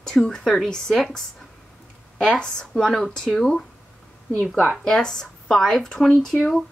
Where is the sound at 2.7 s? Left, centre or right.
Centre.